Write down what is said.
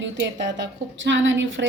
येता आता खूप छान आणि फ्रेश.